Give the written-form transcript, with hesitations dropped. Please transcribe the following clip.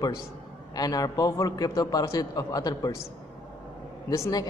Birds and are powerful kleptoparasites of other birds. The snake